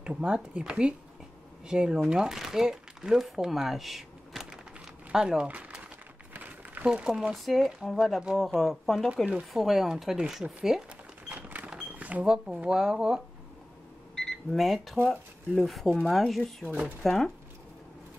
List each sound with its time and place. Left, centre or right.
0.0 s speech: centre
5.5 s a sound: right
6.9 s speech: centre
7.3 s speech: centre
11.2 s a sound: right
12.0 s cash register: right
12.3 s speech: centre
14.1 s speech: centre